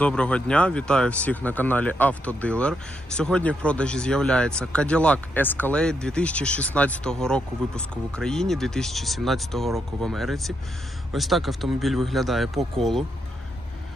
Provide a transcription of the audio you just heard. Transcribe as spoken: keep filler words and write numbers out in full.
Доброго дня, вітаю всіх на каналі Автодилер. Сьогодні в продажі з'являється Cadillac Escalade дві тисячі шістнадцятого року випуску в Україні, дві тисячі сімнадцятого року в Америці. Ось так автомобіль виглядає по колу.